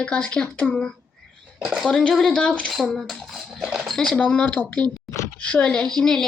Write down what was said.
Kask yaptım lan. Karınca bile daha küçük ondan. Neyse, ben bunları toplayayım. Şöyle yine.